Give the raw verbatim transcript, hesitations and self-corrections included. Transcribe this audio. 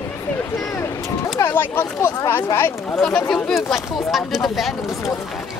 No, like on sports bras, right? Sometimes your boob like falls under the band of the sports bra.